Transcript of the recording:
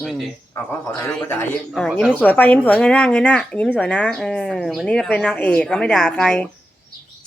เอาเขาขอถ่ายรูปก็จ่ายยิ้ม ยิ้มสวยป้ายิ้มสวยเงยหน้าเงยหน้ายิ้มสวยนะเออวันนี้เราเป็นนางเอกเราไม่ด่าใคร